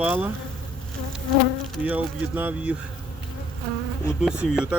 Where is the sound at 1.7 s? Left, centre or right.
Centre.